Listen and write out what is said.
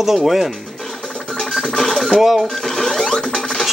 The win. Whoa.